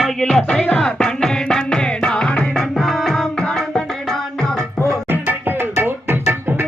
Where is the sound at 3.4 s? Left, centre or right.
Centre.